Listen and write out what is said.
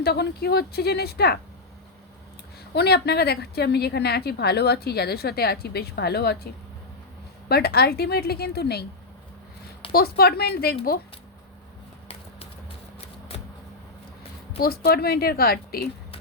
তখন কি হচ্ছে জিনিসটা, উনি আপনাকে দেখাচ্ছে আমি যেখানে আছি ভালো আছি, যাদের সাথে আছি বেশ ভালো আছি, বাট আলটিমেটলি কিন্তু নেই। পোস্টপন্ডমেন্ট দেখব, পোস্টপন্ডমেন্টের কার্ডটি।